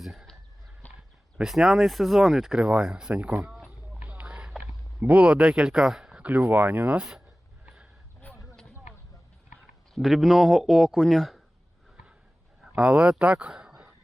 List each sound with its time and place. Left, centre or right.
0.0 s chicken: centre
1.4 s a man's voice: centre
2.6 s speech: centre
4.0 s a sound: centre
5.0 s speech: centre
6.2 s speech: right
9.9 s a man's voice: centre
12.7 s speech: centre